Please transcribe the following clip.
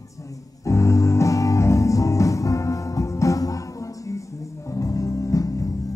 Take I want you to know.